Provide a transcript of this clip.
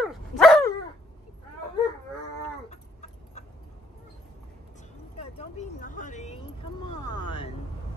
Tonka, don't be naughty. Come on.